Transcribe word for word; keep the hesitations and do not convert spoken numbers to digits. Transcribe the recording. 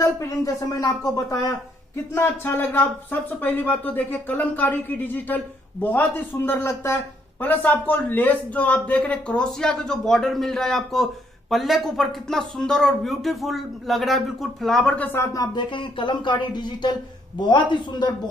Print जैसे मैंने आपको बताया कितना अच्छा लग रहा है। सबसे पहली बात तो देखिए कलमकारी की डिजिटल बहुत ही सुंदर लगता है। प्लस आपको लेस जो आप देख रहे हैं क्रोशिया का जो बॉर्डर मिल रहा है आपको पल्ले के ऊपर कितना सुंदर और ब्यूटीफुल लग रहा है, बिल्कुल फ्लावर के साथ में आप देखेंगे कलमकारी डिजिटल बहुत ही सुंदर।